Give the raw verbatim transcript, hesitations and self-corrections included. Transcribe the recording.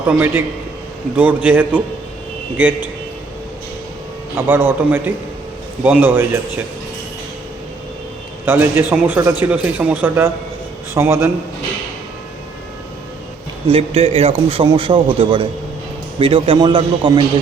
Automatic ডোর যেহেতু, gate আবার automatic বন্ধ হয়ে যাচ্ছে। তাহলে যে সমস্যাটা ছিল সেই সমস্যাটা সমাধান। লিফটে এরকম সমস্যাও হতে পারে। ভিডিও কেমন লাগলো কমেন্টে।